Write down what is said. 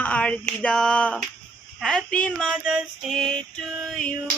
আর দিদা। Happy Mother's Day to you.